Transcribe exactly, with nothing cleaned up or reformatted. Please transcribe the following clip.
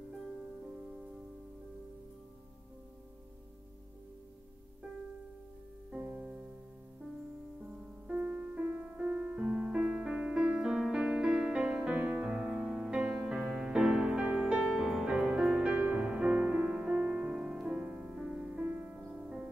(no speech)